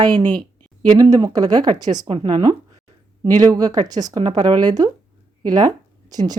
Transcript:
కాయని 8 ముక్కలుగా కట్ చేసుకుంటున్నాను. నిలువుగా కట్ చేసుకున్న పర్వాలేదు, ఇలా చిన్న.